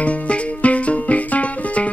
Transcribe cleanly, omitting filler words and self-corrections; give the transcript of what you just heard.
(no speech)